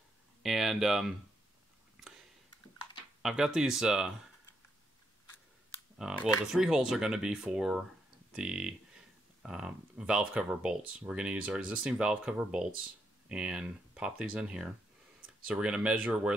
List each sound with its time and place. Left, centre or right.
0.4 s speech: centre
3.2 s speech: centre
5.9 s speech: centre